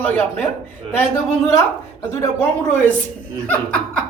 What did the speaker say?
লাগে আপনার। তাই তো বন্ধুরা, দুইটা বম রয়েছে।